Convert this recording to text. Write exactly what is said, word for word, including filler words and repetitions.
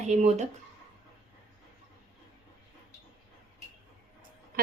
हे मोदक.